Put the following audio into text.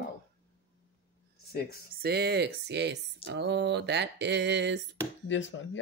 Six. Six, yes. Oh, that is this one.